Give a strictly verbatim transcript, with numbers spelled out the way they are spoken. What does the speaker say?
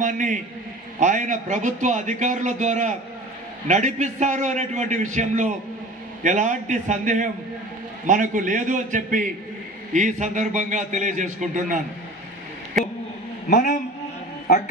ఆయన ప్రభుత్వ అధికారుల ద్వారా నడిపిస్తారు అనేటువంటి విషయంలో ఎలాంటి సందేహం మనకు లేదు అని చెప్పి ఈ సందర్భంగా తెలియజేసుకుంటున్నాను. మనం.